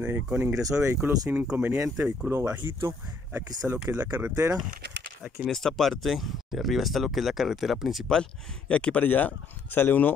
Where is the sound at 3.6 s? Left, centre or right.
Centre.